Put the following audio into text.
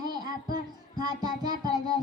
आहे. आपण भारताचा.